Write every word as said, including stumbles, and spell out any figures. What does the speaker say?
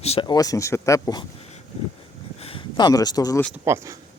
Ще осінь, ще тепло. Там, до речі, то вже листопад.